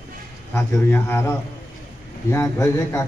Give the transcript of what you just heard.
साथीहरू यहाँ आएर यहाँ गरिरहेका।